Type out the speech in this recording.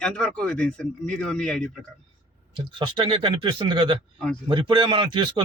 ఎంతవరకు ఇది సార్ మీకు మీ ఐడియా ప్రకారం? స్పష్టంగా కనిపిస్తుంది కదా. అవును సార్. మరి ఇప్పుడే మనం తీసుకున్న.